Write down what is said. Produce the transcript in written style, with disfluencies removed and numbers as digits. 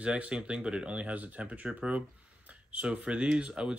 Exact same thing, but it only has a temperature probe. So for these, I would